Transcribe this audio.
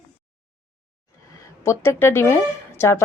প্রত্যেকটা ডিমের চারপাশ।